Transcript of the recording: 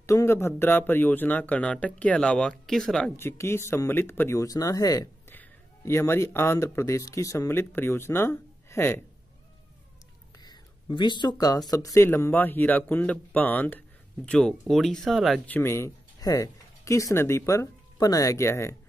तुंगभद्रा परियोजना कर्नाटक के अलावा किस राज्य की सम्मिलित परियोजना है? ये हमारी आंध्र प्रदेश की सम्मिलित परियोजना है। विश्व का सबसे लंबा हीराकुंड बांध जो ओडिशा राज्य में है किस नदी पर बनाया गया है?